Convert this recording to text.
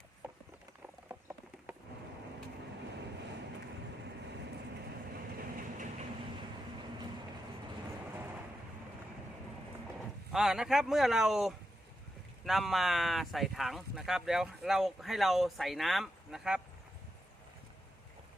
นะครับเมื่อเรา นำมาใส่ถังนะครับเดี๋ยวเราให้เราใส่น้ำนะครับ